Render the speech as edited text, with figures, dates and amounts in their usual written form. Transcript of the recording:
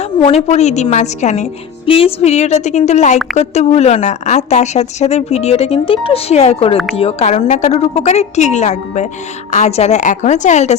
মনে পড়িয়ে দিই মাঝখানে, প্লিজ ভিডিওটাতে কিন্তু লাইক করতে ভুলো না, আর তার সাথে সাথে ভিডিওটা কিন্তু একটু শেয়ার করে দিও, কারণ না কারোর উপকারে ঠিক লাগবে। আর যারা এখনও চ্যানেলটা